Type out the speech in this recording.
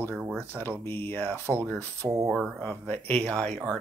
Worth. That'll be folder 4 of the AI art.